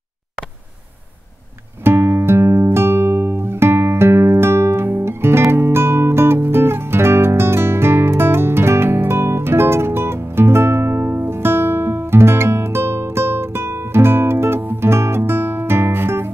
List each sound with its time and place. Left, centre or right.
1.8 s music: right